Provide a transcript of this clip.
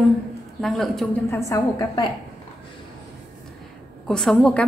Năng lượng chung trong tháng 6 của các bạn. Cuộc sống của các